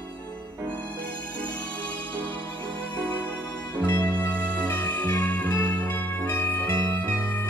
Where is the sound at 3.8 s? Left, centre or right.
Left.